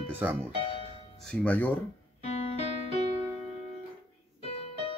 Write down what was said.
Empezamos. Si mayor.